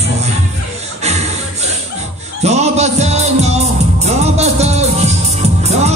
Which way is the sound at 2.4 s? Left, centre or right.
Right.